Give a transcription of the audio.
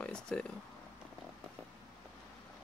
있어요.